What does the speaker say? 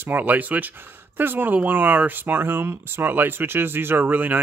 Smart light switch. This is one of the 1R Smart Home smart light switches. These are really nice.